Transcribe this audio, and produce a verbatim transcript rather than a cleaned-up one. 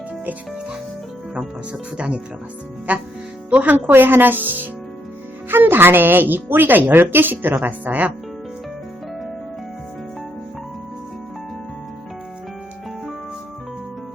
빼줍니다. 그럼 벌써 두 단이 들어갔습니다. 또 한 코에 하나씩. 한 단에 이 꼬리가 열 개씩 들어갔어요.